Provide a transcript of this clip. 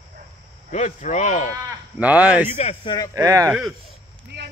Good throw. Nice. You got set up for a deuce.